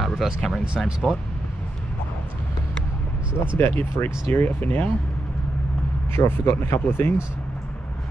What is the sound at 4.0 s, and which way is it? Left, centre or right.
Speech, left.